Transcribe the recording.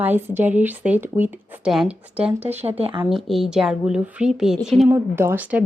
Spice জারের set with stand. স্ট্যান্ডটার সাথে আমি এই জারগুলো ফ্রি পেয়েছি। এখানে মোট 10টা।